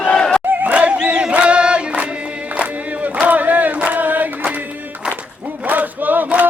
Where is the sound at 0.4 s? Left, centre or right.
Right.